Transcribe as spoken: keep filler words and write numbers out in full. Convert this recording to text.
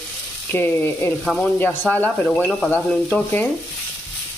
Que el jamón ya sala, pero bueno, para darle un toque.